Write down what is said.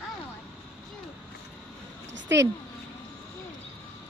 Justin.